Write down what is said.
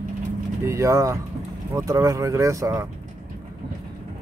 Y ya otra vez regresa.